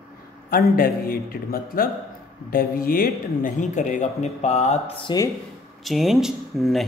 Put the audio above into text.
Undeviated मतलब deviate नहीं करेगा, अपने पाथ से चेंज नहीं।